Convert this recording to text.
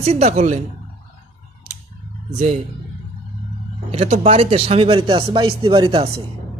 চিন্তা করলেন যে এটা তো বাড়িতে, স্বামী বাড়িতে আছে বা স্ত্রী বাড়িতে আছে।